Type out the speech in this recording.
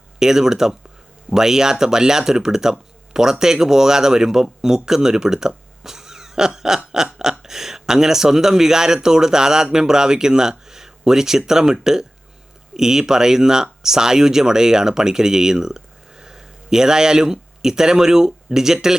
ഏത് പിടുത്തം? വല്ലാത്തൊരു പിടുത്തം, പുറത്തേക്ക് പോകാതെ വരുമ്പം മുക്കുന്നൊരു പിടുത്തം. അങ്ങനെ സ്വന്തം വികാരത്തോട് താതാത്മ്യം പ്രാപിക്കുന്ന ഒരു ചിത്രമിട്ട് ഈ പറയുന്ന സായുജ്യമടയുകയാണ് പണിക്കർ ചെയ്യുന്നത്. ഏതായാലും ഇത്തരമൊരു ഡിജിറ്റൽ